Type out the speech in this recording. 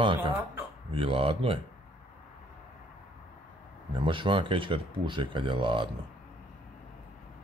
Vanka. Hladno. I ladno je. Ne možeš vanka ići kad puše, kad je ladno.